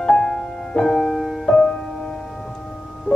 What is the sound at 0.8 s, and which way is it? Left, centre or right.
Music, centre.